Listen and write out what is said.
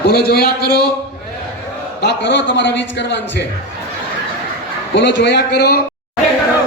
બોલો જોયા કરો. બા કરો, તમારા વીજ કરવાનું છે. બોલો જોયા કરો.